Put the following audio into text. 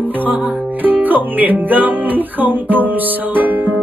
Hoa, không niệm gấm, không cung son.